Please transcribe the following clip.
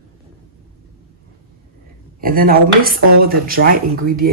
And then I'll mix all the dry ingredients.